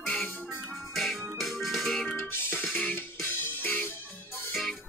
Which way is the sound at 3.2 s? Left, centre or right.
Left.